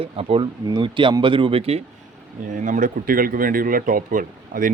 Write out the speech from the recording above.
അപ്പോൾ 150 രൂപയ്ക്ക് നമ്മുടെ കുട്ടികൾക്ക് വേണ്ടിയുള്ള ടോപ്പുകൾ അത്.